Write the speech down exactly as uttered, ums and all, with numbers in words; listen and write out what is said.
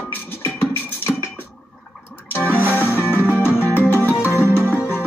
(no speech)